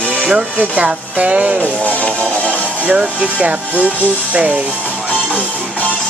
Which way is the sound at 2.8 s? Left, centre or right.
Right.